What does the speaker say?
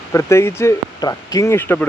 പ്രത്യേകിച്ച് ട്രക്കിംഗ് ഇഷ്ടപ്പെടുന്ന.